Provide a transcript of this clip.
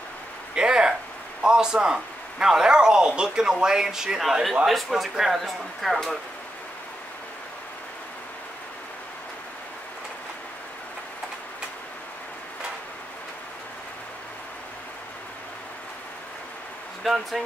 Yeah, awesome. Now they're all looking away and shit. Nah, like, this was the crowd. This was the crowd. Look. It's done singing.